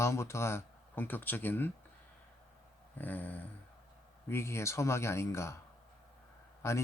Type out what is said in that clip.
다음부터가 본격적인 위기의 서막이 아닌가.